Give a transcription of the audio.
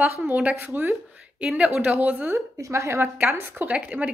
Wachen Montag früh in der Unterhose. Ich mache ja immer ganz korrekt immer die